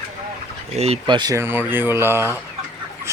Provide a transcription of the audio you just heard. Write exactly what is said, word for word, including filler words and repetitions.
এই পাশের মুরগিগুলা।